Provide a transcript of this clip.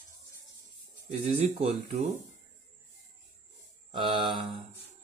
is equal to.